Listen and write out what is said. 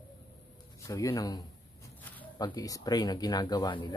So yun ang pag-i-spray na ginagawa nila.